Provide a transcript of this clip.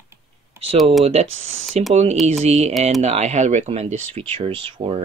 So that's simple and easy, and I highly recommend these features for